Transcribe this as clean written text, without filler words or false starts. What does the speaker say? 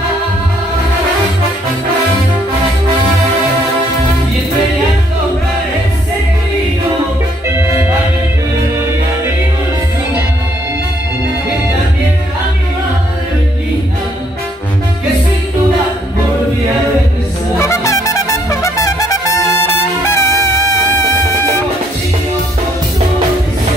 Y entre llanto parece que vino a mi pueblo y a mi dulzura, y también a mi madre bendita, que sin duda volví a regresar. Yo con todo mi ser.